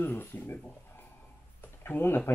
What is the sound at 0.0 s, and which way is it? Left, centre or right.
Speech, left.